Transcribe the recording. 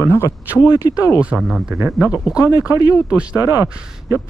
なんか懲役太郎さんなんてね、なんかお金借りようとしたら、やっ